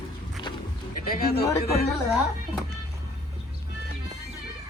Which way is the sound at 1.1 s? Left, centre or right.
Left.